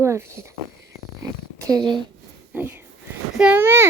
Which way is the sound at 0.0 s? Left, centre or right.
Right.